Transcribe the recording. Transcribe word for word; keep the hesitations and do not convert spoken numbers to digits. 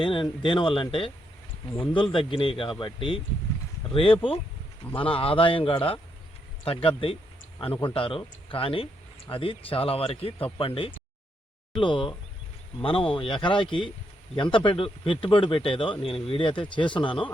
దేనివల్ల అంటే మందులు తగ్గినాయి కాబట్టి రేపు మన ఆదాయం కూడా తగ్గద్ది అనుకుంటారు. కానీ అది చాలా వరకు తప్పండి. మనం ఎకరాకి ఎంత పెట్టు పెట్టుబడి పెట్టేదో నేను వీడియో అయితే చేస్తున్నాను.